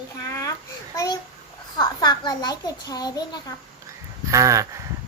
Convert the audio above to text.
ครับ วันนี้ขอฝากกดไลค์กดแชร์ด้วยนะครับ อ่า